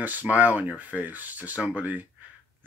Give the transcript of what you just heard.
A smile on your face to somebody.